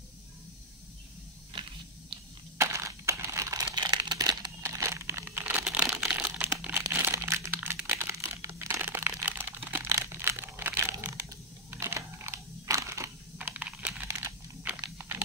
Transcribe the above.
(no speech)